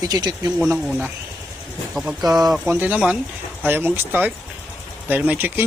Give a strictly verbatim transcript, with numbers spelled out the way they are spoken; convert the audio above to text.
I-check yung unang-una. Kapag ka konti naman, ayaw mag-start dahil may check.